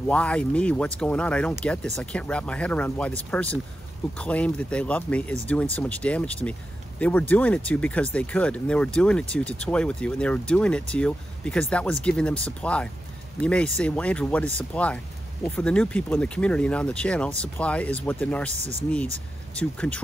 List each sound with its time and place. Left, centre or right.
0.0 s speech: centre
18.5 s speech: right
19.5 s speech: centre